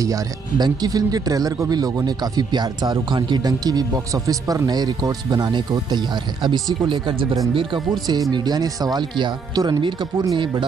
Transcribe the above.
तैयार है। डंकी फिल्म के ट्रेलर को भी लोगों ने काफी प्यार। शाहरुख खान की डंकी भी बॉक्स ऑफिस पर नए रिकॉर्ड्स बनाने को तैयार है। अब इसी को लेकर जब रणबीर कपूर से मीडिया ने सवाल किया तो रणबीर कपूर ने बड़ा